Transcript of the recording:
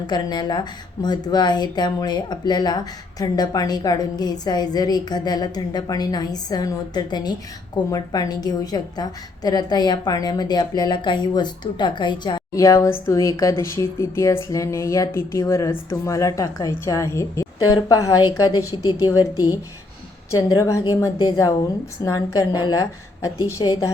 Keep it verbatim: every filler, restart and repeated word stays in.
करण्याला महत्त्व आहे, त्यामुळे आपल्याला थंड पाणी काढून घ्यायचं आहे. जर एखाद्याला थंड पाणी नाही सहन होत तर त्यांनी कोमट पाणी घेऊ शकता. तर आता या पाण्यामध्ये आपल्याला काही वस्तू टाकायच्या. या वस्तू एकादशी तिथी असल्याने या तिथीवरच तुम्हाला टाकायच्या आहेत. तर पहा, एकादशी तिथीवरती चंद्रभागेमध्ये जाऊन स्नान करण्याला अतिशय.